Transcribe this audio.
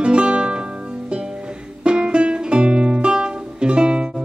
(no speech)